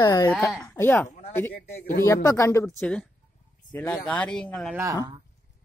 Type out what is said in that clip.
ஐயா, இது எப்போ கண்டுபிடிச்சது? சில காரியங்கள் எல்லாம்.